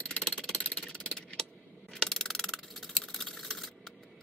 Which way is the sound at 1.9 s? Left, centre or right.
Centre.